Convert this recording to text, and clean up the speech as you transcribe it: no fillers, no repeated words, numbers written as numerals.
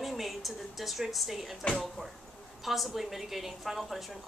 Be made to the district, state, and federal court, possibly mitigating final punishment.